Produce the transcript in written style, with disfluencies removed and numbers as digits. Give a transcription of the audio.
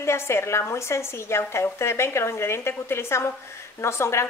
De hacerla, muy sencilla. Ustedes ven que los ingredientes que utilizamos no son gran